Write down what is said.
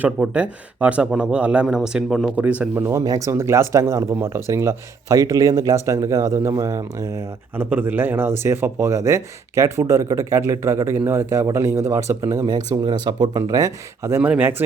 போட்டு வாட்ஸ்அப் பண்ணும்போது எல்லாமே நம்ம சென்ட் பண்ணுவோம், கொரியர் சென்ட் பண்ணுவோம். மேக்ஸிமம் வந்து கிளாஸ் டேங்க் வந்து அனுப்ப மாட்டோம், சரிங்களா? ஃபைட்டர்லேயே வந்து கிளாஸ் டேங்க் இருக்குது, அது வந்து நம்ம அனுப்புறது இல்லை. ஏன்னா அது சேஃபாக போகாது. கேட் ஃபுட்டாக இருக்கட்டும், கேட் லிட்டராக இருக்கட்டும், என்ன தேவைப்பட்டாலும் நீங்கள் வந்து வாட்ஸ்அப் பண்ணுங்கள். மேக்ஸிமம் உங்களுக்கு நான் சப்போர்ட் பண்ணுறேன். அதே மாதிரி மேக்ஸிமம்.